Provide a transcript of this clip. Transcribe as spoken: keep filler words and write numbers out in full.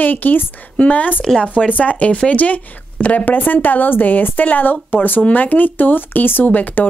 X más la fuerza F Y, representados de este lado por su magnitud y su vector.